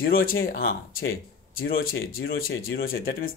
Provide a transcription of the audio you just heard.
0 છે, હા છે, 0 છે, 0 છે, 0 છે. That means.